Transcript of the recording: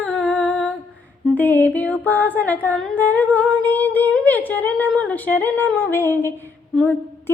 దేవి ఉపాసన కందరు గూడి దివ్య చరణములు శరణము వేడి. ముత్య.